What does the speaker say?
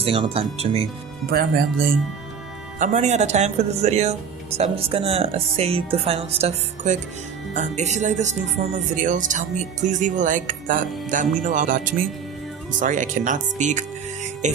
Thing on the planet to me. But I'm rambling. I'm running out of time for this video, so I'm just gonna say the final stuff quick. If you like this new form of videos, tell me, please leave a like. That means a lot to me. I'm sorry, I cannot speak. If